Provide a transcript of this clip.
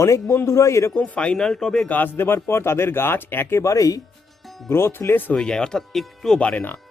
অনেক বন্ধুরাই এরকম ফাইনাল টবে গাছ দেওয়ার পর তাদের গাছ একেবারেই গ্রোথলেস হয়ে যায়, অর্থাৎ একটুও বাড়ে না।